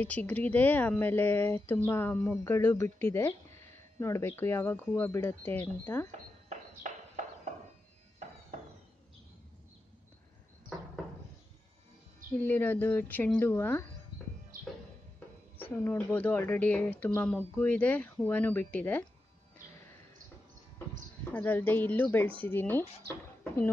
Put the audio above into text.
ಚಿಗುರಿದೆ, ಆಮೇಲೆ ತುಂಬ ಮೊಗ್ಗಳು ಬಿಟ್ಟಿದೆ. ನೋಡಬೇಕು ಯಾವಾಗ ಹೂವು ಬಿಡುತ್ತೆ ಅಂತ. ಇಲ್ಲಿರೋದು ಚೆಂಡು ಹೂವು. ಸೊ ನೋಡ್ಬೋದು, ಆಲ್ರೆಡಿ ತುಂಬ ಮೊಗ್ಗು ಇದೆ, ಹೂವನೂ ಬಿಟ್ಟಿದೆ. ಅದಲ್ಲದೆ ಇಲ್ಲೂ ಬೆಳೆಸಿದ್ದೀನಿ. ಇನ್ನು.